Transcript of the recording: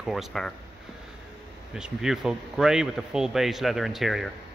Horsepower. Finished in beautiful grey with the full beige leather interior.